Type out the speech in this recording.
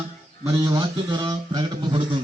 మరి ఈ వాక్యం ద్వారా ప్రకటింపబడుతుంది.